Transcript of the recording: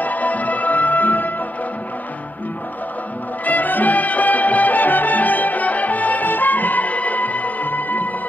(no speech)